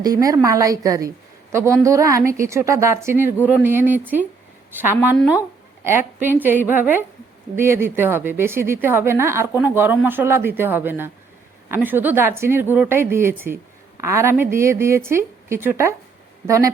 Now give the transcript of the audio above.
ডিমের মালাইকারি। তো বন্ধুরা, আমি কিছুটা দারচিনির গুঁড়ো নিয়ে নিচ্ছি, সামান্য এক পিঞ্চ এইভাবে দিয়ে দিতে হবে, বেশি দিতে হবে না, আর কোনো গরম মশলা দিতে হবে না। আমি শুধু দারচিনির গুঁড়োটাই দিয়েছি। আর আমি দিয়ে দিয়েছি কিছুটা ধনে।